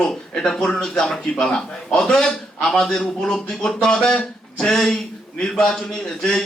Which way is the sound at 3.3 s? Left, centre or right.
Centre.